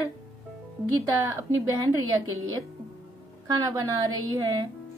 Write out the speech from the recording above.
गीता अपनी बहन रिया के लिए खाना बना रही है।